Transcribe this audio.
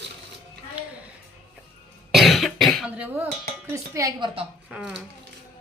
ಅಂದ್ರೆ ಇವು ಕ್ರಿಸ್ಪಿಯಾಗಿ ಬರ್ತಾವ. ಹಾಂ.